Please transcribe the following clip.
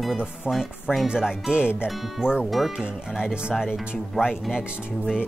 Over the frames that I did that were working, and I decided to write next to it.